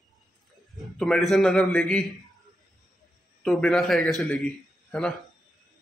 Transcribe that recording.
तो मेडिसिन अगर लेगी तो बिना खाए कैसे लेगी, है ना।